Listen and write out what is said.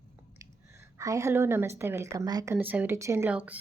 Hi, hello, ನಮಸ್ತೆ, welcome back Anu Saviruchi vlogs.